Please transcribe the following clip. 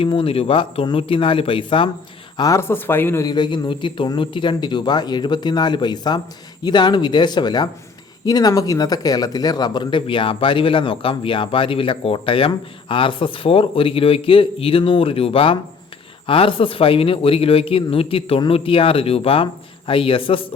3 രൂപ 94 പൈസ. RSS 5-ന് ഒരു കിലോയ്ക്ക് 192 രൂപ 74 പൈസ. ഇതാണ് വിദേശ വില. ഇനി നമുക്ക് ഇന്നത്തെ കേരളത്തിലെ റബ്ബറിന്റെ വ്യാപാരി വില നോക്കാം. വ്യാപാരി വില കോട്ടയം RSS 4 ഒരു കിലോയ്ക്ക് 200 രൂപ. RSS 5-ന് ഒരു കിലോയ്ക്ക് 196 രൂപ. ISS.